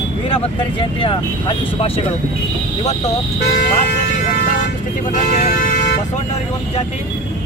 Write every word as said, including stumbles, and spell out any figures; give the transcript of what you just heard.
ವೀರ ಮದಕರಿ ಜಯಂತಿಯ ಹಾರ್ದಿಕ ಶುಭಾಶಯಗಳು. ಇವತ್ತು ಭಾರತದಲ್ಲಿ ಎಂಥ ಒಂದು ಸ್ಥಿತಿ ಬಂದಂತೆ ಬಸವಣ್ಣವರಿಗೆ ಒಂದು ಜಾತಿ.